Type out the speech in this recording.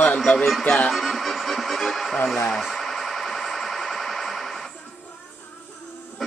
But we got Froslass.